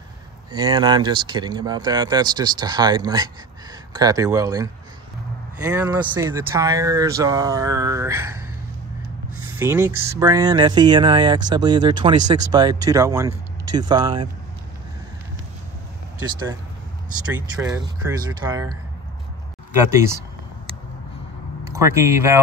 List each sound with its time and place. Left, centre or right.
0.5 s speech: centre
9.6 s speech: centre
17.3 s speech: centre
19.8 s speech: centre
21.6 s speech: centre